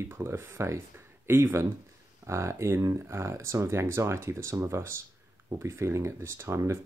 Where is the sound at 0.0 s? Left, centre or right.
Right.